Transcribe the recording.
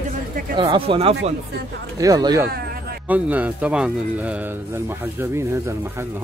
عفوا عفوا، يلا يلا. هون طبعا للمحجبين هذا المحل.